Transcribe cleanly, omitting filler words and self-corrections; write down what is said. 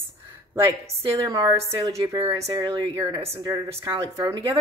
Like Sailor Mars, Sailor Jupiter, and Sailor Uranus, and they're just kind of like thrown together.